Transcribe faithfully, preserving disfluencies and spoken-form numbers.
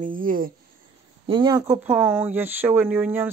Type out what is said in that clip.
Yie. Yɛn Nyankopɔn, yɛhyɛ wo anuonyam.